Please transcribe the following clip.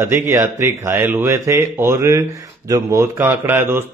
अधिक यात्री घायल हुए थे और जो मौत का आंकड़ा है दोस्तों।